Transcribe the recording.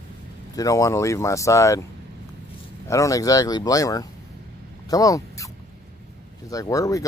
She don't want to leave my side. I don't exactly blame her. Come on. She's like, where are we going?